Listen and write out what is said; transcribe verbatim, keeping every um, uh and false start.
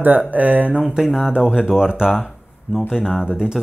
É, não tem nada ao redor, tá? Não tem nada. Dentro